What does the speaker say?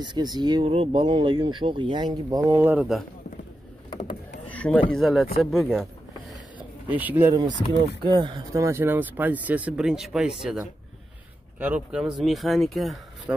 Diskasi yevro, balonlar yumshoq, yangi balonlarida. Шумоизоляция bo'lgan. Eshiklarimiz knopka, avtomashinamiz pozitsiyasi birinchi pozitsiyada. Korobkamiz mexanika.